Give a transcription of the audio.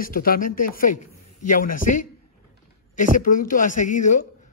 Es totalmente fake. Y aún así, ese producto ha seguido.